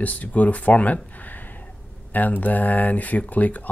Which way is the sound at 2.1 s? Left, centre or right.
Left.